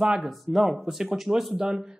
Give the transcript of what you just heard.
vagas. Não, você continua estudando.